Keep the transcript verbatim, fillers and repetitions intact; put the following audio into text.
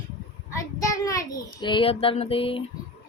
వద్దన్నది. ఏ వద్దన్నది?